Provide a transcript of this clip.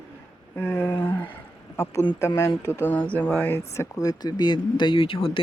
Appuntamento то називається, коли тобі дають годину.